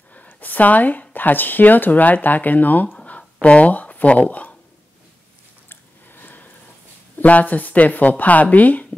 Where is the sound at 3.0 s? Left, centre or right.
Left.